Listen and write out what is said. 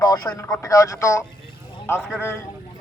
বাউশা union কর্তৃক আয়োজিত আজকের এই